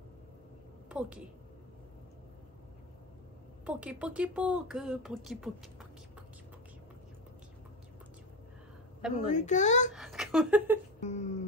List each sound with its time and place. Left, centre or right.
0.8 s a woman's voice: centre
3.6 s speech: centre
9.1 s a child's voice: left
9.9 s speech: centre
11.0 s a sound: left